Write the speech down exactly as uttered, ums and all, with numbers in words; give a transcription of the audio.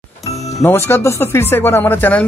नमस्कार दोस्तों, फिर से एक बार हमारा चैनल।